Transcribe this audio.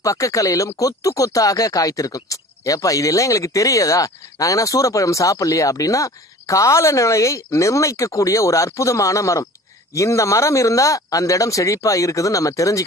பக்க கிளையிலும் கொத்து கொத்தாக காய்த்திருக்கும். ஏப்பா இதெல்லாம் எங்களுக்கு தெரியாதா, நாங்க என்ன சூரப்பழம் சாப்பிடலையா அப்படின்னா, காலநிலையை நிர்ணயிக்கக்கூடிய ஒரு அற்புதமான மரம். இந்த மரம் இருந்தா அந்த இடம் செழிப்பா இருக்குதுன்னு நம்ம தெரிஞ்சுக்கலாம்.